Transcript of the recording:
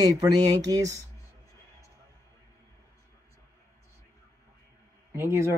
For the Yankees. Yankees are